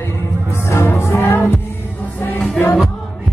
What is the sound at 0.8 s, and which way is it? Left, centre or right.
Music, left.